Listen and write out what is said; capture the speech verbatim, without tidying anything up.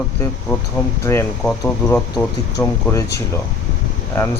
ভারতে প্রথম ট্রেন কত দূরত্ব অতিক্রম করেছিল?